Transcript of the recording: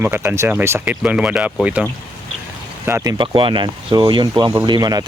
Makatansya, may sakit bang dumadapo ito sa ating pakwanan. So yun po ang problema natin.